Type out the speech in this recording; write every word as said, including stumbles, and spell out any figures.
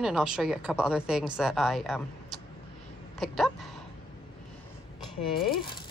And I'll show you a couple other things that I um, picked up. Okay.